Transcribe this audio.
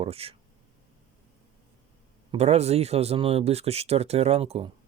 Поруч. Брат заїхав за мною близько 4-ї ранку.